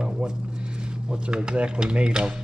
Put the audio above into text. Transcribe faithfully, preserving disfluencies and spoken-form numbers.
What, what they're exactly made of.